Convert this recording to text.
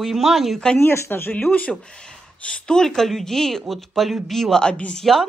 И Маню, и, конечно же, Люсю. Столько людей вот полюбила обезьян.